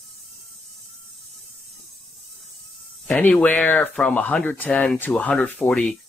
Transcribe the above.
Anywhere from 110 to 140